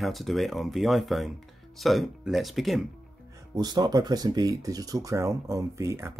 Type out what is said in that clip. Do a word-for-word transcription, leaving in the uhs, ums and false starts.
How to do it on the iPhone. So let's begin. We'll start by pressing the digital crown on the Apple.